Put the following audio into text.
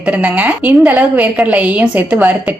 சேர்த்துருந்தேங்க. இந்த அளவுக்கு வேர்க்கடலையையும் சேர்த்து வறுத்துட்டு